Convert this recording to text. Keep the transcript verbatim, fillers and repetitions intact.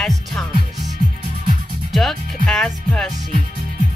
As Thomas, Duck as Percy.